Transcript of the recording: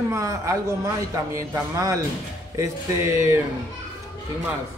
Algo más y también está mal. ¿Qué más?